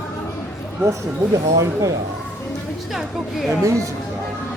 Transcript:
Dostum, bu bir harika ya. Cidden çok iyi ya. Amazing ya.